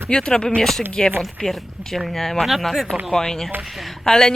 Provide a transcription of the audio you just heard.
Jutro bym jeszcze Giewont pierdzielnęła na spokojnie. Ale